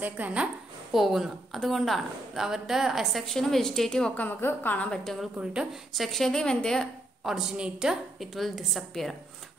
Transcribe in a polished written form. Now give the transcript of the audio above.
തന്നെ പോകുന്നു. അതുകൊണ്ടാണ് അവരുടെ അസെക്ഷലും വെജിറ്റേറ്റീവും ഒക്കെ നമുക്ക് കാണാൻ പറ്റുമെങ്കിൽ കൂടിയിട്ട് sexually when they originate, it will disappear.